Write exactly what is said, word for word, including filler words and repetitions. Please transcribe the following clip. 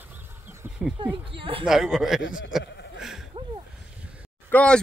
Thank you. No worries. Guys,